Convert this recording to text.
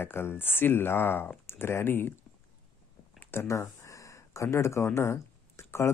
ಇಲ್ಲ. ಗ್ರ್ಯಾನಿ ತನ್ನ ಕನ್ನಡಕವನ್ನು.